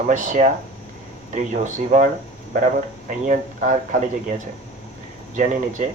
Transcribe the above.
સમસ્યા, ત્રીજો સીવણ, બરાબર? અહીંયા આ ખાલી જગ્યા છે જેની નીચે.